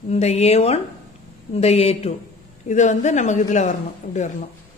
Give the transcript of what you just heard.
இந்த A1, இந்த A2, இது வந்து நமக்கு இதில் வரணும், இப்படி வரணும்.